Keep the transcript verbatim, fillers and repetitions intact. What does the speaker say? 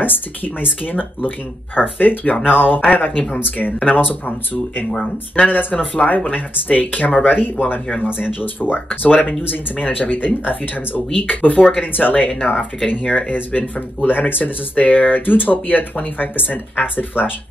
To keep my skin looking perfect. We all know I have acne prone skin and I'm also prone to ingrowns. None of that's gonna fly when I have to stay camera ready while I'm here in Los Angeles for work. So what I've been using to manage everything a few times a week before getting to L A and now after getting here has been from Ole Henriksen. This is their Dewtopia twenty-five percent Acid Flash